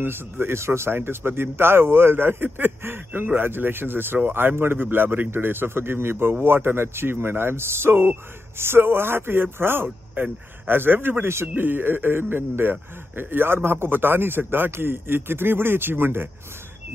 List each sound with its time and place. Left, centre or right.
0.0 s speech: right